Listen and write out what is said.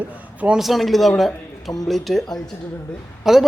Fronx ആണെങ്കിൽ ഇതവിടെ complete അയച്ചിട്ടുണ്ട്. അതേപോലെ.